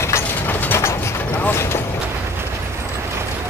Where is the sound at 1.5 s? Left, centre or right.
Left.